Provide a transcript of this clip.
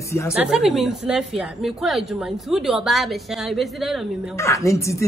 Fie ha sɛ Na sɛ me mentena fie a, mekɔ adwuma nti wode ɔbaa bɛhyɛ a, ɛbɛsi dɛn na memɛhu? Ah, ne nti.